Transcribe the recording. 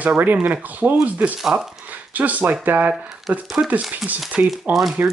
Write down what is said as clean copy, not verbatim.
Already, I'm going to close this up just like that. Let's put this piece of tape on here.